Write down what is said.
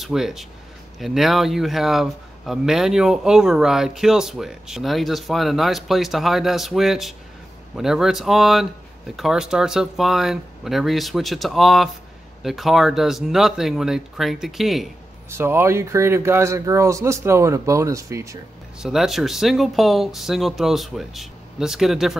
Switch. And now you have a manual override kill switch. So now you just find a nice place to hide that switch. Whenever it's on, the car starts up fine. Whenever you switch it to off, the car does nothing when they crank the key. So all you creative guys and girls, let's throw in a bonus feature. So that's your single pole, single throw switch. Let's get a different